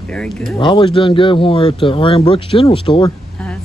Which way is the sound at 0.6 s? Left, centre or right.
Centre.